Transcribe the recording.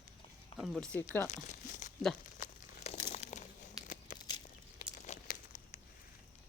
பிடிச்சிருக்கலாம். இந்தா.